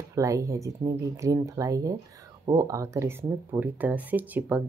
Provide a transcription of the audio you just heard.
Fly है, जितनी भी ग्रीन फ्लाई है वो आकर इसमें पूरी तरह से चिपक।